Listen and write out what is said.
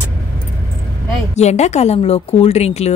ఎండాకాలంలో కూల్ డ్రింక్లు,